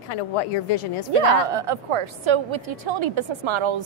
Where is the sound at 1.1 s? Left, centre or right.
Right.